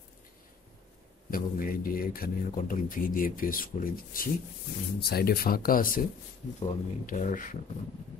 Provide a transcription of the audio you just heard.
এবং এই দিয়ে এখানে কন্ট্রোল ভি দিয়ে পেস্ট করে দিচ্ছি। সাইডে ফাঁকা আছে, তো আমি এটার।